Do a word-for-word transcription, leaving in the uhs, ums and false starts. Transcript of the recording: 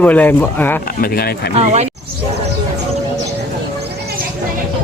หมดเลยฮะ หมายถึงอะไรขายไม่ดี